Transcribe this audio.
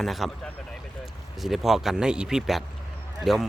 นะครับ สิได้พ้อกันใน EP 8 เดี๋ยว